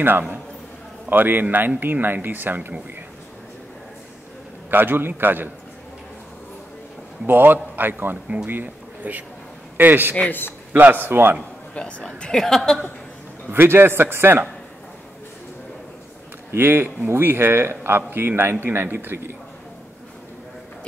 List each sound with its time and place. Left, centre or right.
1.0 s a man's voice: right
4.6 s a man's voice: right
7.2 s a man's voice: right
12.2 s a woman's voice: centre
13.5 s a man's voice: right
16.5 s a man's voice: right